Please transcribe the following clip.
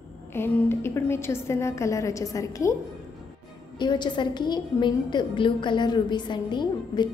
And ఇప్పుడు మీరు చూస్తున్న కలర్ వచ్చేసరికి ఇవి వచ్చేసరికి mint blue colour rubies అండి, విత్.